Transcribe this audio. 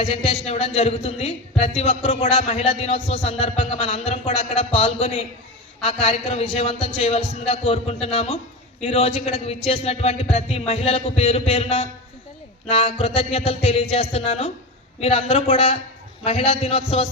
Presentation ఇవ్వడం జరుగుతుంది. ప్రతి ఒక్కరూ కూడా మహిళా దినోత్సవ సందర్భంగా మనందరం కూడా అక్కడ పాల్గొని ఆ కార్యక్రమం విజయవంతం చేయవలసిందిగా కోరుకుంటున్నాము. ఈ రోజు ఇక్కడికి విచ్చేసినటువంటి ప్రతి మహిళలకు పేరు పేరున నా కృతజ్ఞతలు తెలియజేస్తున్నాను. మీరందరూ కూడా మహిళా దినోత్సవ.